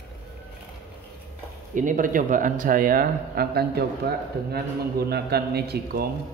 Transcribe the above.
Ini percobaan saya akan coba dengan menggunakan Magicom.